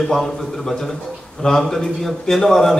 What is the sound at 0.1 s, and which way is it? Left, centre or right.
A man's voice, centre.